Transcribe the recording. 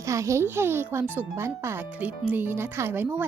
ค่ะเฮ้เฮ้ความสุขบ้านป่าคลิปนี้นะถ่ายไว้เมื่อวัน